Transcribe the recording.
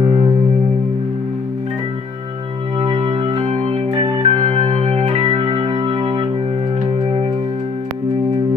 (no speech)